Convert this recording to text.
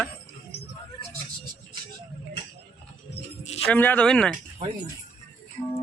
कमी जादा होईल ना? होईल ना.